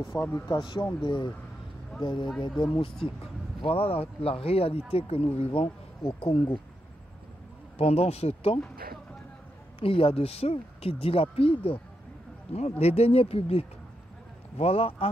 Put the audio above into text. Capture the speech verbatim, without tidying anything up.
Fabrication des, des, des, des moustiques. Voilà la, la réalité que nous vivons au Congo. Pendant ce temps, il y a de ceux qui dilapident, hein, les deniers publics. Voilà un